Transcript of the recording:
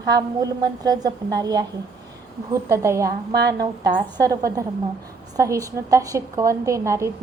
हा मूलमंत्र जपणारी आहे. भूतदया, मानवता, सर्वधर्म सहिष्णुता शिकवण देणारी.